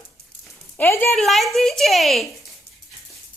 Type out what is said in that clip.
এই যে লাইন দিয়েছে।